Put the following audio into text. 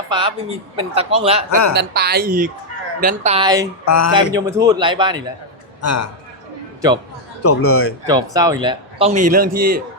ฟ้าไปมีเป็นตากล้องแล้วแต่ดันตายอีก ดันตาย ตาย กลายเป็นยมทูตไร้บ้านอีกแล้ว อ่า จบ จบเลย จบเศร้าอีกแล้ว ต้องมีเรื่องที่